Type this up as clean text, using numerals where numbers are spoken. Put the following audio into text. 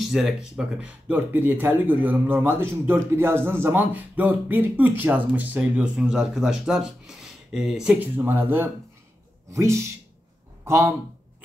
Çizerek bakın 4-1 yeterli görüyorum normalde. Çünkü 4-1 yazdığınız zaman 4-1-3 yazmış sayılıyorsunuz arkadaşlar. 8 numaralı Wish Come.